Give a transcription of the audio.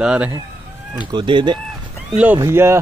रहे हैं, उनको दे दें। लो भैया।